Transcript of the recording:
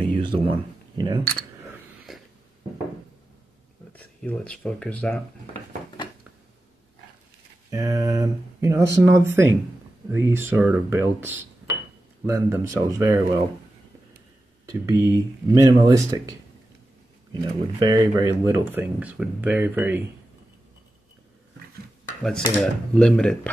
Use the one, you know. Let's see, let's focus that. And you know, that's another thing. These sort of builds lend themselves very well to be minimalistic, you know, with very, very little things, with very, very, let's say, a limited.